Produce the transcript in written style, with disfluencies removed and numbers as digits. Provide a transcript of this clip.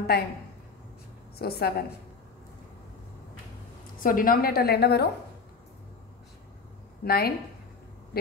Time. So 7. So டினாமினேட்டரில் என்ன வரும்? 9.